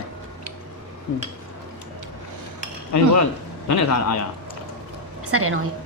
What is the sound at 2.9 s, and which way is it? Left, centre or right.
Speech, left.